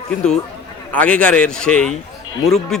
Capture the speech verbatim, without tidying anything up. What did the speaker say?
কিন্তু আগেকারের সেই মুরব্বী।